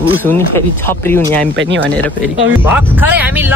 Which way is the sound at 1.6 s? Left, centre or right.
Right.